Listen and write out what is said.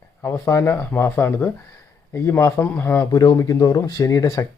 അവസാന മാസമാണിത്. ഈ മാസം പുരോഗമിക്കുന്തോറും ശനിയുടെ ശക്തി